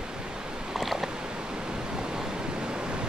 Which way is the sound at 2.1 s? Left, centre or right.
Centre.